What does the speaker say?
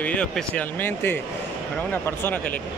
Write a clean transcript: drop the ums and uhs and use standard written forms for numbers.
Video especialmente para una persona que le